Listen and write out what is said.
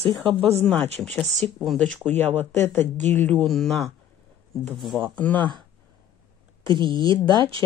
Их обозначим. Сейчас, секундочку, я вот это делю на 2, на 3, да,